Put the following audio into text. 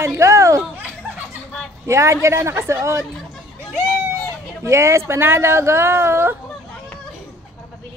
Go! Yan, kailangan nakasuot. Yes, panalo, go!